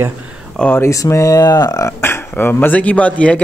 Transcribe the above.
और इसमें मज़े की बात यह है कि।